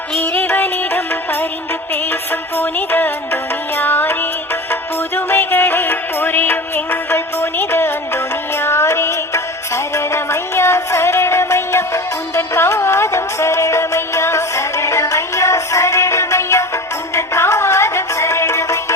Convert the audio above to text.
இறைவனிடம் பரிந்து பேசும் புனித அந்தோணியாரே, புதுமைகளை புரியும் எங்கள் புனித அந்தோணியாரே, சரணமையா சரணமையா உந்தன் பாதம் சரணமையா. சரணமையா சரணமையா உந்தன் பாதம் சரணமையா.